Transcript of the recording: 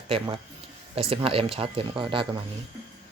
เต็มครับ85 แอมป์ชาร์จเต็มก็ได้ประมาณนี้